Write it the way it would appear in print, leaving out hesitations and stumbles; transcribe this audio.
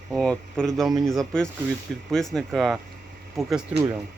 От, передав мені записку від підписника по кастрюлям.